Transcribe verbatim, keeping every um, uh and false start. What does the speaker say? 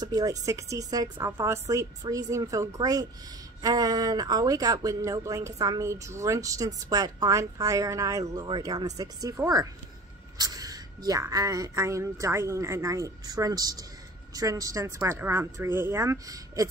Will be like sixty-six. I'll fall asleep, freezing, feel great. And I'll wake up with no blankets on me, drenched in sweat, on fire, and I lower it down to sixty-four. Yeah, I, I am dying at night, drenched, drenched in sweat around three A M It's